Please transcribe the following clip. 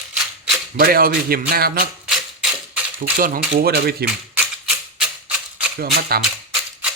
บ่ได้เอาไปทิมนะครับเนาะ ทุกส่วนของปูบ่ได้เอาไปทิม เพื่อเอามาตำ